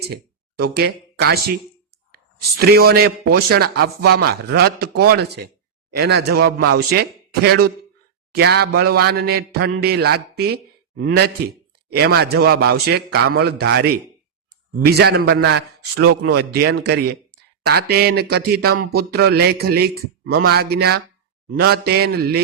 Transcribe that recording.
છે? તો કે કાશી. સ્ત્રીઓને પોષણ આપવામાં રત કોણ છે? એના જવાબમાં આવશે ખેડૂત. ક્યાં બળવાનને ઠંડી લાગતી નથી? એમાં જવાબ આવશે કામળધારી. બીજા નંબરના શ્લોકનું અધ્યયન કરીએ. તાતેન કથિતમ પુત્ર લેખ લીખ મમ આજ્ઞા ન તેન.